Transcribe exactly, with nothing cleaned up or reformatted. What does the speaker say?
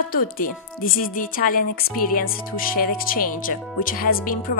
A tutti! This is the Italian Experience to Share Exchange, which has been provided.